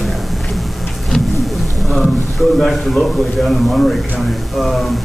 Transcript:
Going back to locally down in Monterey County,